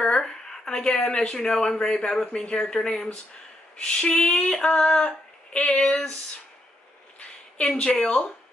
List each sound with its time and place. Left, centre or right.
0.0 s a sound: centre
0.9 s speech: left
2.5 s female singing: centre
3.8 s speech: left
4.6 s female singing: centre
7.7 s speech: left